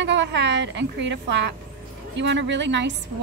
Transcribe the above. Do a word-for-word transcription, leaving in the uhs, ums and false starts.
Go ahead and create a flap. You want a really nice